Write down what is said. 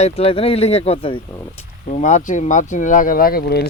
ఇట్లయితేనే yielding ఎక్కువ వస్తుంది. ఇప్పుడు మార్చి నెలాఖరు దాకా ఇప్పుడు ఎన్ని